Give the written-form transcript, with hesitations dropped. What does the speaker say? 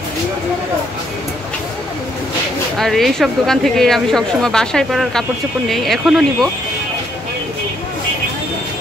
আর এইসব দোকান থেকে আমি সবসময় বাসায় পরার কাপড় চোপড় নেই, এখনও নিব।